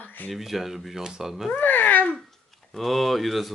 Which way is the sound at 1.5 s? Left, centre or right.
Left.